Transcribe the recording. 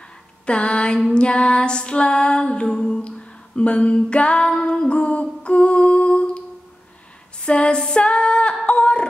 Tanya selalu menggangguku. Seseorang.